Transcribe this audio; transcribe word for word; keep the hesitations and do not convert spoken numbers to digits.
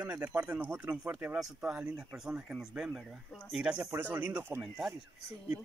De parte de nosotros, un fuerte abrazo a todas las lindas personas que nos ven, ¿verdad? Y gracias por esos lindos comentarios. Sí. Y